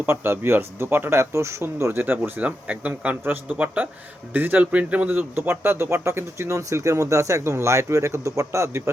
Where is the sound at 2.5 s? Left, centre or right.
Right.